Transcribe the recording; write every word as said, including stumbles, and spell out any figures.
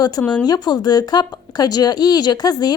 Dağıtımının yapıldığı kapkacı iyice kazıyıp.